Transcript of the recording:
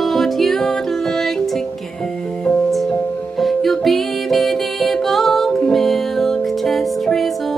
You'd like to get your BVD bulk milk test result.